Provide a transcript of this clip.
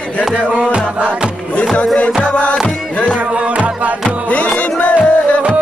Himme.